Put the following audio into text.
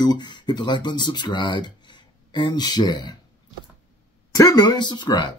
Hit the like button, subscribe, and share. 10 million subscribers.